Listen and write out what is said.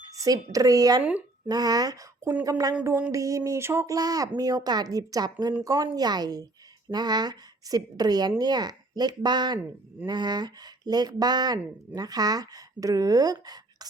10 เหรียญนะคะคุณกำลังดวงดีมีโชคลาภมีโอกาสหยิบจับเงินก้อนใหญ่นะคะ10 เหรียญเนี่ยเลขบ้านนะคะเลขบ้านนะคะหรือ